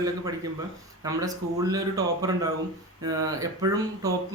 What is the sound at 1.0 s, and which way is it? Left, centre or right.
Speech, centre.